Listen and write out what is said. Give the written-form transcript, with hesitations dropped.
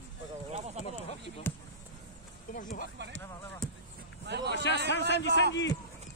Sem, sem, jdi, sem jdi.